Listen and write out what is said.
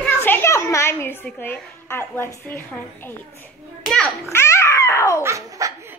Check out my Musical.ly at Lexi Hunt 8. No! Ow!